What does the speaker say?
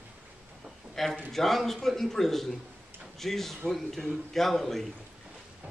After John was put in prison, Jesus went into Galilee.